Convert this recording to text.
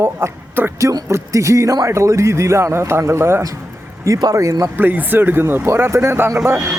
അത്രയ്ക്കും വൃത്തിഹീനമായിട്ടുള്ള രീതിയിലാണ് താങ്കളുടെ ഈ പറയുന്ന പ്ലേസ് എടുക്കുന്നത്. പോരാത്തതിന് താങ്കളുടെ